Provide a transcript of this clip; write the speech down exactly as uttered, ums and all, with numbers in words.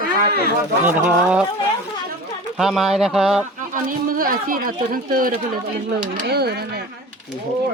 นี่นะครับ ห้าไม้นะครับ เอาอันนี้มืออาชีพเอาตัวทั้งเตอร์เดี๋ยวเลยเหลืองๆเออนั่นแหละ